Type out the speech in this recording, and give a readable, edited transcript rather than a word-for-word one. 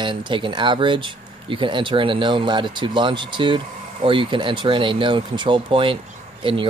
And take an average. You can enter in a known latitude longitude, or you can enter in a known control point in